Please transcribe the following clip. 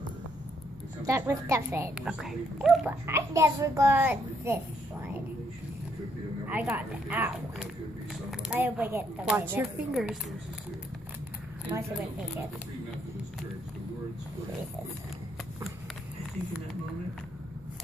That was stuff in. Okay. Oh, but I never got this one. I got the owl. I hope I get the Watch your fingers. Watch my fingers. I think in that moment,